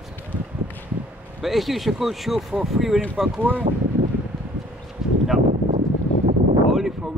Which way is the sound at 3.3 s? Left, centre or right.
Right.